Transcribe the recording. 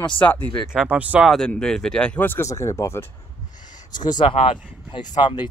My Saturday boot camp. I'm sorry I didn't do the video. It was because I couldn't be bothered. It's because I had a family